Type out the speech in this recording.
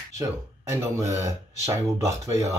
Zo, en dan zijn we op dag 2